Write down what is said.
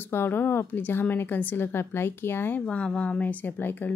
Powder और अपनी जहाँ मैंने कंसीलर का अप्लाई किया है वहाँ वहाँ मैं इसे अप्लाई कर।